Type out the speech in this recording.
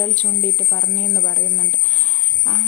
ചൂണ്ടിയിട്ട് പറഞ്ഞെന്ന് പറയുന്നുണ്ട്.